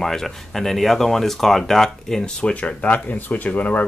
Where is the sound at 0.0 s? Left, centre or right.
Centre.